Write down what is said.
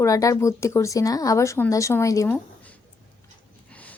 পুরাটা আর ভর্তি করছি না, আবার সন্ধ্যার সময় দিব।